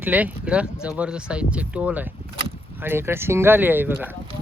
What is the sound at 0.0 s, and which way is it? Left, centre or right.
Speech, centre.